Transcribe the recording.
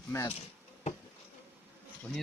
Мед. Вони.